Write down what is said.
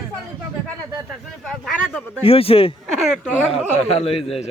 কি হয়েছে? ভালোই।